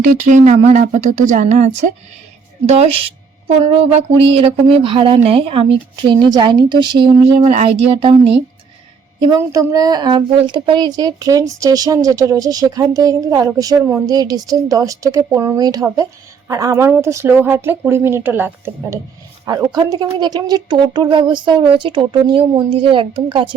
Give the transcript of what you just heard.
Train আমার আপাতত জানা আছে। 10, 15 বা 20 এরকমই ভাড়া নেয়। আমি ট্রেনে যাইনি, তো সেই অনুযায়ী আমার আইডিয়াটাও নেই। এবং তোমরা বলতে পারি যে ট্রেন স্টেশন যেটা রয়েছে সেখান থেকে কিন্তু তারকেশ্বর মন্দিরের ডিস্টেন্স 10 থেকে 15 মিনিট হবে। আর আমার মতো স্লো হাঁটলে 20 মিনিটও লাগতে পারে। আর ওখান থেকে আমি দেখলাম যে টোটোর ব্যবস্থাও রয়েছে, টোটো নিয়েও মন্দিরের একদম কাছে।